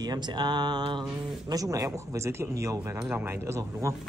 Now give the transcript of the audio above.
Em sẽ nói chung là em cũng không phải giới thiệu nhiều về các dòng này nữa rồi đúng không?